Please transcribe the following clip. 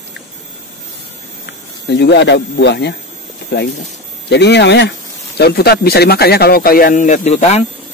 Dan juga ada buahnya lain. Jadi ini namanya daun putat, bisa dimakan ya kalau kalian lihat di hutan.